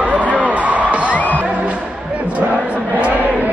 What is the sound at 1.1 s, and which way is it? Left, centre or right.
Music, left.